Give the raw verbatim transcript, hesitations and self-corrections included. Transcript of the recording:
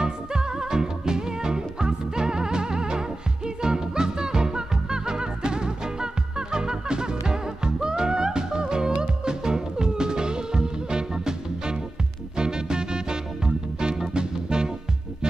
Imposter. He's a rasta imposter. Imposter. Ooh, ooh, ooh, ooh.